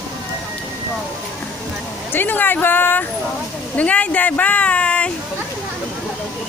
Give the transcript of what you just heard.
Chui nungai bo. Nungai dai, bye.